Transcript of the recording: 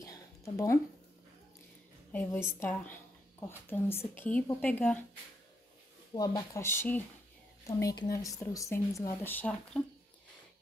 Tá bom? Aí eu vou estar cortando isso aqui, vou pegar o abacaxi também que nós trouxemos lá da chácara.